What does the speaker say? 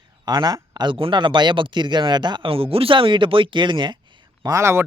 ஆனால் அதுக்குண்டான பயபக்தி இருக்கான்னு கேட்டால் அவங்க குருசாமி கிட்டே போய் கேளுங்க. மாலை.